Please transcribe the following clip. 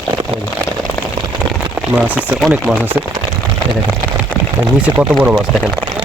মাছ আছে, অনেক মাছ আছে। এই দেখেন নিচে কত বড় মাছ দেখেন।